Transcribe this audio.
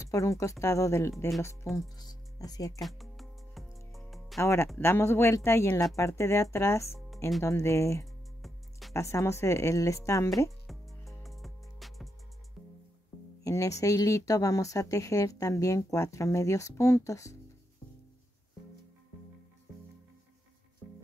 Por un costado de los puntos, hacia acá. Ahora damos vuelta y en la parte de atrás, en donde pasamos el estambre, en ese hilito vamos a tejer también 4 medios puntos.